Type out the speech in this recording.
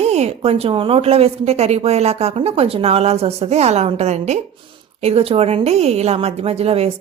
కొంచెం నోట్లో వేసుకుంటే కరిగిపోయేలా కాకుండా కొంచెం నవలాల్సి వస్తుంది, అలా ఉంటుందండి. ఇదిగో చూడండి, ఇలా మధ్య మధ్యలో.